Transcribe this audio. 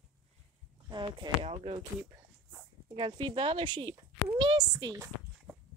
Okay, I'll go keep. I gotta feed the other sheep. Misty!